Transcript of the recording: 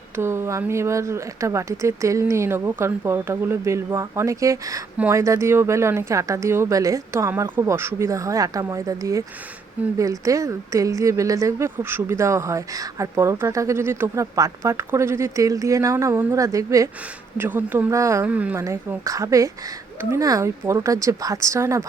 তো আমি এবার একটা বাটিতে তেল নিয়ে নেবো, কারণ পরোটাগুলো বেলবো। অনেকে ময়দা দিয়েও বেলে, অনেকে আটা দিয়েও বেলে। তো আমার খুব অসুবিধা হয় আটা ময়দা দিয়ে বেলতে, তেল দিয়ে বেলে দেখবে খুব সুবিধাও হয়। আর পরোটাটাকে যদি তোমরা পাট পাট করে যদি তেল দিয়ে নাও না বন্ধুরা, দেখবে যখন তোমরা মানে খাবে, তুমি না ওই পরোটার যে ভাঁজটা হয় না।